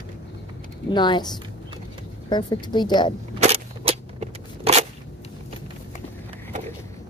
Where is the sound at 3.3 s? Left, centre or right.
Right.